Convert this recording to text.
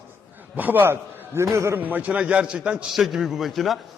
Baba, yemin ederim makine gerçekten çiçek gibi bu makine.